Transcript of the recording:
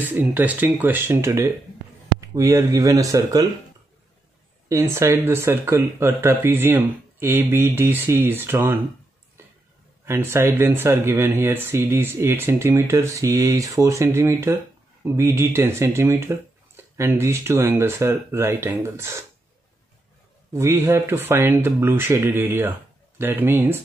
Interesting question today. We are given a circle. Inside the circle, a trapezium ABDC is drawn and side lengths are given here. CD is 8 cm, CA is 4 cm, BD 10 cm, and these two angles are right angles. We have to find the blue shaded area. That means